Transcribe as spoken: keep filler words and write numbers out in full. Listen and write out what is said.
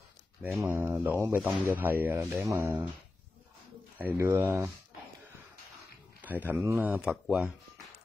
Để mà đổ bê tông cho thầy, để mà thầy đưa thầy thỉnh Phật qua.